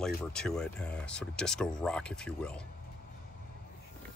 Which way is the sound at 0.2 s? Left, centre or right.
Centre.